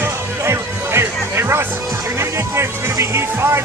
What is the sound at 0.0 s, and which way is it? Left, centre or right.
Music, right.